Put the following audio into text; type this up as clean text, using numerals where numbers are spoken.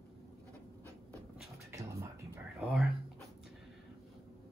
So To Kill a Mockingbird, or